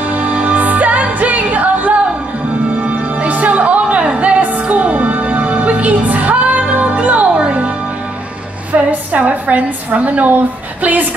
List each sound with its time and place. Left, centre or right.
0.0 s music: right
8.7 s a woman's voice: right